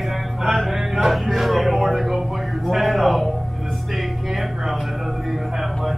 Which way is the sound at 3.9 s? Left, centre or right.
Centre.